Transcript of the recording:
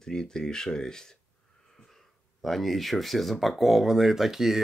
3, 3, 6. Они еще все запакованные такие.